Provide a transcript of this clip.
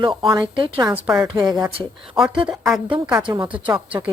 অনেকটাই ট্রান্সপারেন্ট হয়ে গেছে, অর্থাৎ একদম কাচের মতো চকচকে।